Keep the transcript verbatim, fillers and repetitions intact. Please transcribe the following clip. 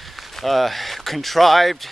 uh, contrived.